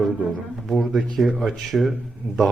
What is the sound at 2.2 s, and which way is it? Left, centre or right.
Speech, right.